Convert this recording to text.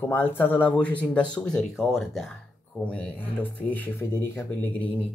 Come ha alzato la voce sin da subito, ricorda come lo fece Federica Pellegrini.